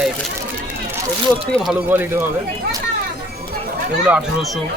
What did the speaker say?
টাইপের। এগুলো ওর থেকে ভালো কোয়ালিটি হবে। এগুলো 1800।